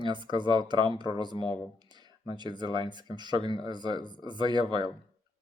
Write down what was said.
Сказав Трамп про розмову, значить, з Зеленським, що він заявив.